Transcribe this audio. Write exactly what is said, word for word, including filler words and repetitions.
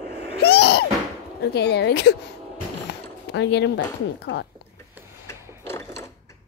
Okay, there we go. I'm getting back in the car.